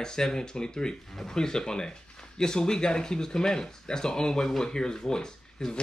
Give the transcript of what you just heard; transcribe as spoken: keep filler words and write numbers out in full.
seven and twenty-three. A precept on that. Yeah, so we gotta keep his commandments. That's the only way we'll hear his voice. His voice.